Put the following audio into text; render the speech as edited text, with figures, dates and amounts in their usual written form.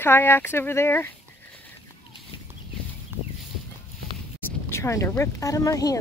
Kayaks over there. Trying to rip out of my hand.